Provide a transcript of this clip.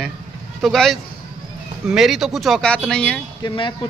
तो गाइस मेरी तो कुछ औकात नहीं है कि मैं कुछ।